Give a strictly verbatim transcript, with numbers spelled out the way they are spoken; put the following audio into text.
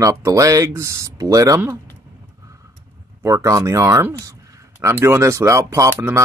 Up the legs, split them, work on the arms. I'm doing this without popping them out.